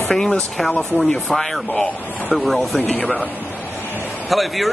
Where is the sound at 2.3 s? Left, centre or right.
Centre.